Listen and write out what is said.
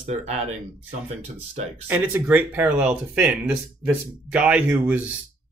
They're adding something to the stakes. And it's a great parallel to Finn, this guy who was